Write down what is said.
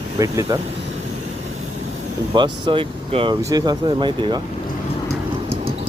भेटली तर. बसचं एक विशेष असं आहे, माहिती आहे का?